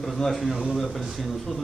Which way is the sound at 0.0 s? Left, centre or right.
Centre.